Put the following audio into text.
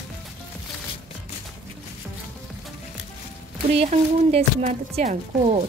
뿌리 한 군데서만 뜯지 않고